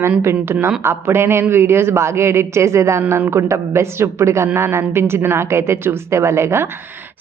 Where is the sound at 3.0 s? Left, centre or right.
Right.